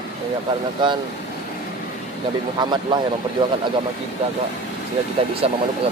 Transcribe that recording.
Ya, karena kan Nabi Muhammad lah yang memperjuangkan agama kita, Kak, sehingga kita bisa memeluk agama.